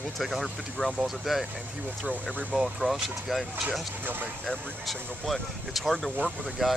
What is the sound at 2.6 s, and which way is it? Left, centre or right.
Speech, centre.